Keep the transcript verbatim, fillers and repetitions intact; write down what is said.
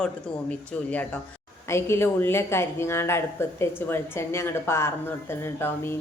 ഇട്ട് തൂമിച്ചില്ല കേട്ടോ. അതിക്കില്ല ഉള്ളിയൊക്കെ അരിഞ്ഞങ്ങാണ്ട് അടുപ്പത്ത് വെച്ച് വെളിച്ചെണ്ണ അങ്ങോട്ട് പാർന്ന് കൊടുത്തിട്ടുണ്ട് കേട്ടോ. മീൻ.